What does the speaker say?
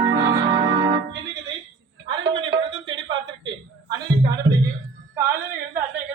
என்னங்க இது? அரண்மனை முழுவதும் தேடி பார்த்து விட்டேன். அண்ணனை காணவில்லையே. காலையில இருந்து அண்ணன்.